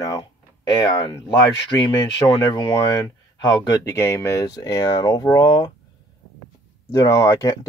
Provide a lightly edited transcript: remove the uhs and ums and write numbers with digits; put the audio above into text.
And live streaming, showing everyone how good the game is. And overall, I can't.